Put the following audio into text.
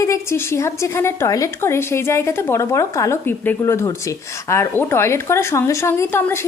দেখছি শিহাব যেখানে টয়লেট করে সেই জায়গাতে বড় বড় কালো পিঁপড়েগুলো ধরছে। আর ও টয়লেট করার সঙ্গে সঙ্গেই তো আমরা সেই